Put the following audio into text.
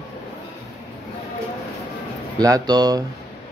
Plato.